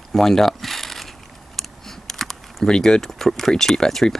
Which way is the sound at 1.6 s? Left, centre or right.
Centre.